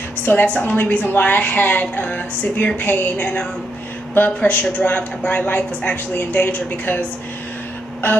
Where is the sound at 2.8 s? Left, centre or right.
Left.